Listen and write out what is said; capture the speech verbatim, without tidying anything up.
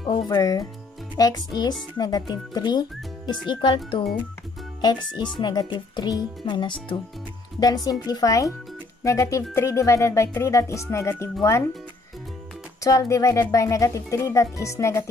Over x is negative three is equal to x is negative three minus two. Then simplify. Negative three divided by three, that is negative one. twelve divided by negative three, that is negative.